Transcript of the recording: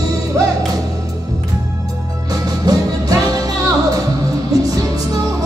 When you're down and out, it seems no.